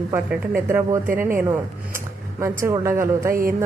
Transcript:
Important. నిద్రపోతేనే నేను మంచిగా ఉండగలుగుతా. ఏందో.